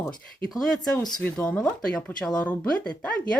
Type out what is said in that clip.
І коли я це усвідомила, то я почала робити так, як